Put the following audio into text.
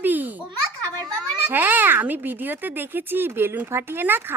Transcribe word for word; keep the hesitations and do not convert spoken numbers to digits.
ওমা, খাবার পাবো না? হ্যাঁ, আমি ভিডিওতে দেখেছি বেলুন ফাটিয়ে না।